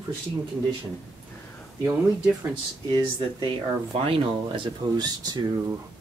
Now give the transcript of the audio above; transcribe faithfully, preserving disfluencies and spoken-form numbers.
Pristine condition. The only difference is that they are vinyl as opposed to